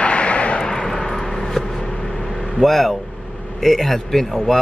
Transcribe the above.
Well, it has been a while.